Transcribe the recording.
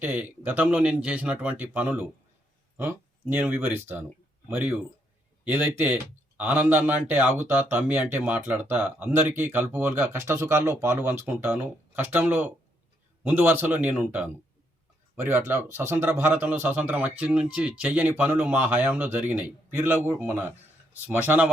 అంటే గతంలో నేను చేసినటువంటి పనులు నేను వివరిస్తాను. మరియు ఏదైతే ఆనందాన్న అంటే ఆగుతా, తమ్మి అంటే మాట్లాడతా, అందరికీ కలుపుగోలుగా కష్ట సుఖాల్లో పాలు పంచుకుంటాను. కష్టంలో ముందు వరుసలో నేను ఉంటాను. మరియు అట్లా స్వతంత్ర భారతంలో స్వతంత్రం వచ్చిన నుంచి చెయ్యని పనులు మా హయాంలో జరిగినాయి. పీర్ల మన శ్మశాన.